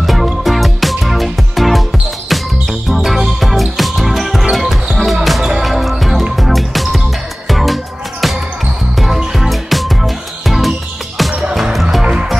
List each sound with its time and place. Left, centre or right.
0.0 s music: centre
11.7 s music: centre
12.0 s music: centre